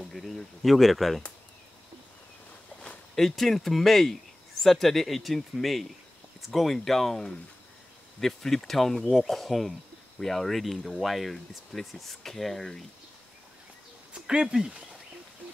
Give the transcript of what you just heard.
Yogera tulabe. 18th May, Saturday 18th May. It's going down. The Fliptown Walk Home. We are already in the wild. This place is scary. It's creepy.